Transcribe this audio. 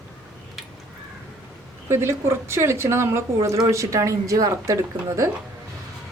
അപ്പോൾ ഇതിൽ കുറച്ച് വെളിച്ചെണ്ണ നമ്മൾ കൂടുതൽ ഒഴിച്ചിട്ടാണ് ഇഞ്ചി വറുത്തെടുക്കുന്നത്.